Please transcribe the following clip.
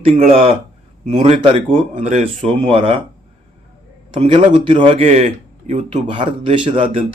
ತಿಂಗಳ 3ನೇ ತಾರೀಕು, ಅಂದರೆ ಸೋಮವಾರ. ತಮಗೆಲ್ಲ ಗೊತ್ತಿರೋ ಹಾಗೆ ಇವತ್ತು ಭಾರತ ದೇಶದಾದ್ಯಂತ.